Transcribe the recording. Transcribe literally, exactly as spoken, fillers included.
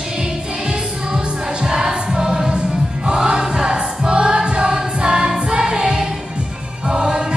Иисус наш Господь, Он Господь, Он Царь царей, Он.